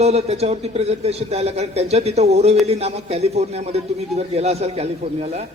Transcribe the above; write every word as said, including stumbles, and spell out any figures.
त्याच्यावरती प्रेझेंटेशन द्यायला, कारण त्यांच्या तिथं ओरोवेली नामक कॅलिफोर्नियामध्ये, तुम्ही जर गेला असाल कॅलिफोर्नियाला.